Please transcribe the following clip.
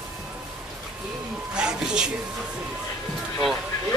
Aí, Britinho. Ô.